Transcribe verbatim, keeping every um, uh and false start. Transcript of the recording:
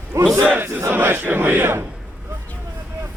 У серці замешкай моєму.